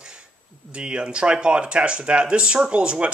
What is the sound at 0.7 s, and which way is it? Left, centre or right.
Speech, right.